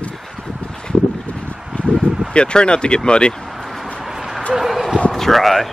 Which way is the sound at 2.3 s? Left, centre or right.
Left.